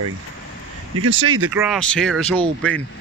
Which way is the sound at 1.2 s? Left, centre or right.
Right.